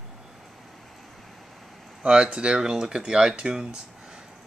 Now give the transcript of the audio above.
Alright, today we're going to look at the iTunes.